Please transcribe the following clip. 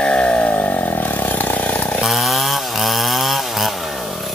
(no speech)